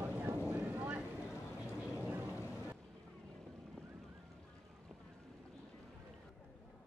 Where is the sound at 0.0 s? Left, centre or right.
Right.